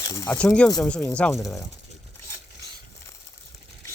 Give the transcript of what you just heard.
아, 청기름 좀 있으면 영상으로 내려가요.